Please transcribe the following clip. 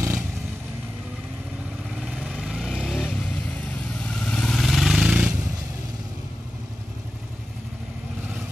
(no speech)